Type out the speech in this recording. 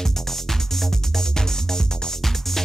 (no speech)